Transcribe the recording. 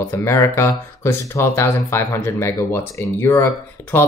America, close to 12,500 megawatts in Europe,